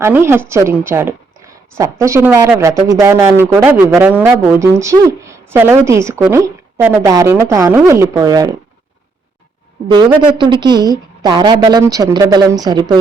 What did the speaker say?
అని హెచ్చరించాడు. సప్త శనివార వ్రత విధానాన్ని కూడా వివరంగా బోధించి సెలవు తీసుకుని తన దారిన తాను వెళ్ళిపోయాడు. దేవదత్తుడికి తారాబలం చంద్రబలం సరిపోయి.